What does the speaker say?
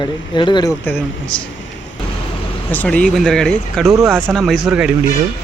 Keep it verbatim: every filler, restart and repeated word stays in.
ಗಾಡಿ ಎರಡು ಗಾಡಿ ಹೋಗ್ತಾ ಇದೆ ನೋಡಿ ಫ್ರೆಂಡ್ಸ್. ಎಸ್ ನೋಡಿ, ಈಗ ಬಂದಿರೋ ಗಾಡಿ ಕಡೂರು ಹಾಸನ ಮೈಸೂರು ಗಾಡಿ ನೋಡಿ ಇದು.